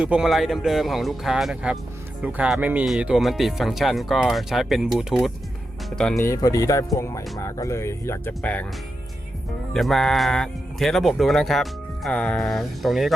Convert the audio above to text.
คือพวงมาลัยเดิมๆของลูกค้านะครับ ลูกค้าไม่มีตัว multifunction ก็ใช้เป็นบลูทูธแต่ตอนนี้พอดีได้พวงใหม่มาก็เลยอยากจะแปลง เดี๋ยวมา test ระบบดูนะครับ ตรงนี้ก็